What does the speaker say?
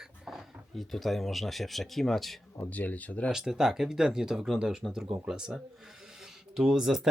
I tutaj można się przekimać, oddzielić od reszty. Tak, ewidentnie to wygląda już na drugą klasę. Tu zastępy.